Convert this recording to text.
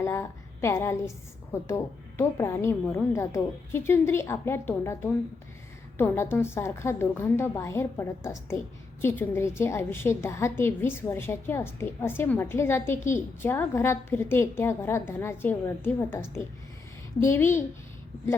Paralysis होतो. तो प्राणी मरून जातो. चिचुंद्री आपल्या तोंडातून सारखा दुर्गंध बाहेर पडत असते. चिचुंद्रीचे आयुष्य 10 ते 20 वर्षाचे असते. असे म्हटले जाते की ज्या घरात फिरते त्या घरात धनाचे वृद्धी होत असते. देवी.